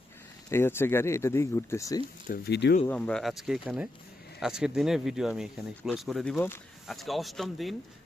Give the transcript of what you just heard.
এই হচ্ছে গাড়ি, এটা দিয়েই ঘুরতেছি। তো ভিডিও আমরা আজকে এখানে, আজকের দিনের ভিডিও আমি এখানে ক্লোজ করে দিব। আজকে অষ্টম দিন।